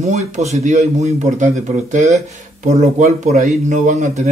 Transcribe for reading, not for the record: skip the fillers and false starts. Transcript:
Muy positiva y muy importante para ustedes, por lo cual por ahí no van a tener.